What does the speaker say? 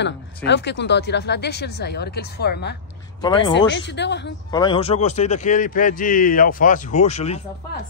Sim. Aí eu fiquei com dó de tirar, falei, ah, deixa eles aí, a hora que eles formar. Falar em roxo, deu arranco. Falar em roxo, eu gostei daquele pé de alface roxo ali. As alface?